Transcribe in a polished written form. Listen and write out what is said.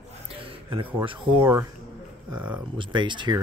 And of course, Hoare was based here.